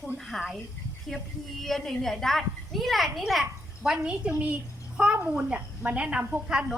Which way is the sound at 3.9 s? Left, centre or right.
Centre.